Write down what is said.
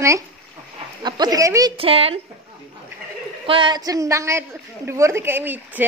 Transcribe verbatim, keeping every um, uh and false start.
Nih. Apa dikek wijen? Kok jenang ae dhuwur dikek wijen.